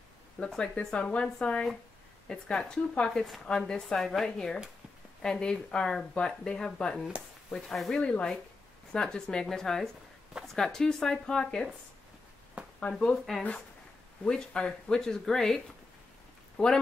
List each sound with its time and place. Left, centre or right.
0.5 s speech: centre
8.0 s speech: centre
12.6 s a sound: centre
13.0 s speech: centre